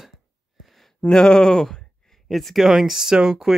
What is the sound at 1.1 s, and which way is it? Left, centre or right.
Speech, centre.